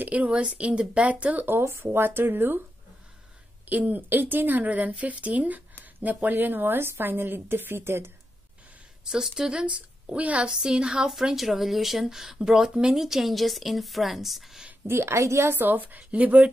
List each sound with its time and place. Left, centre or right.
0.0 s a woman's voice: right
1.6 s a woman's voice: right
3.6 s speech: right
6.3 s a woman's voice: right
9.0 s a woman's voice: centre
10.5 s a woman's voice: centre
11.3 s a woman's voice: centre
14.9 s a woman's voice: right
15.5 s speech: right